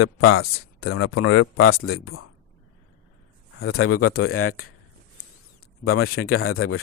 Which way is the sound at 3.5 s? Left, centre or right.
Left.